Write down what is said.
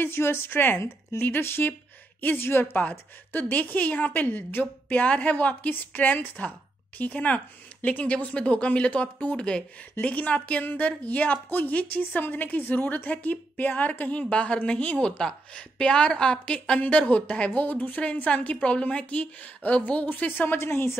Is your strength, leadership is your path. तो देखिए यहाँ पे जो प्यार है वो आपकी स्ट्रेंथ था, ठीक है ना, लेकिन जब उसमें धोखा मिला तो आप टूट गए। लेकिन आपके अंदर ये, आपको ये चीज़ समझने की ज़रूरत है कि प्यार कहीं बाहर नहीं होता, प्यार आपके अंदर होता है। वो दूसरे इंसान की प्रॉब्लम है कि वो उसे समझ नहीं।